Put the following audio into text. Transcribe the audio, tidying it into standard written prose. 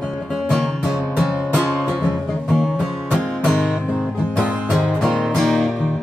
(no speech)